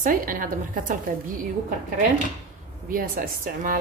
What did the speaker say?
Ani hadda marka kettle-ka biyo iigu karkareen, biyahaasaa isticmaala.